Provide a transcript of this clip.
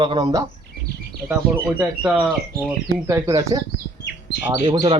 অলকানন্দা। তারপর ওইটা একটা পিঙ্ক টাইপের আছে। আর এবছর।